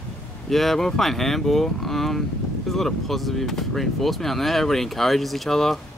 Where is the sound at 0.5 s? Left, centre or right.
Centre.